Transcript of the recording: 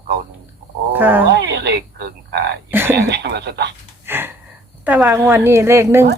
91โอ้ยเลขครึ่งขายอีแม่เลยมาสะด แต่ว่างวดนี้เลขหนึ่ง